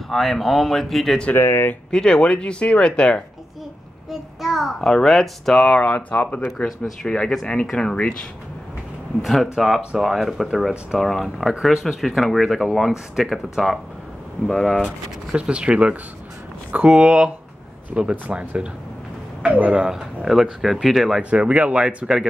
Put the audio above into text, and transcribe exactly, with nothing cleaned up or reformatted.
I am home with P J today. P J, what did you see right there? I see red star. A red star on top of the Christmas tree. I guess Annie couldn't reach the top, so I had to put the red star on. Our Christmas tree's kinda weird, like a long stick at the top. But uh, Christmas tree looks cool. It's a little bit slanted, but uh, it looks good. P J likes it. We got lights. We gotta get